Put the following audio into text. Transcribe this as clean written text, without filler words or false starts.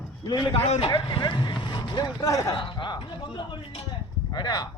இல்ல இல்ல காண. இல்ல விட்டுறாத. அடா.